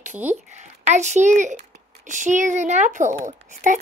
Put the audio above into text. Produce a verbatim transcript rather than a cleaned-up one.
And she, she is an apple. That's